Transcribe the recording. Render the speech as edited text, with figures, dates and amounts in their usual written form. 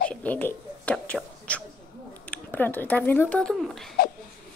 Cheguei. Tchau, tchau, tchau. Pronto, tá vendo todo mundo.